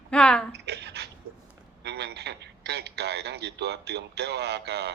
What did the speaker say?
ค่ะ มันทั้งตายทั้งสิตั๋วเติม แต่ว่าก็